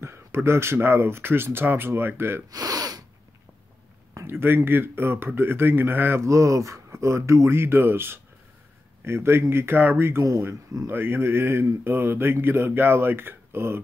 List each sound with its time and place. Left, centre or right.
0.0 s speech: right
2.5 s speech: right
4.3 s speech: right
6.2 s speech: right
10.2 s speech: right
10.9 s speech: right